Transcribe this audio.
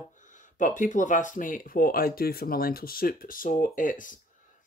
But people have asked me what I do for my lentil soup, so it's